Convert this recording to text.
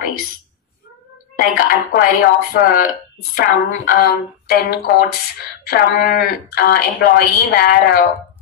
Like add query of from then quotes from employee where.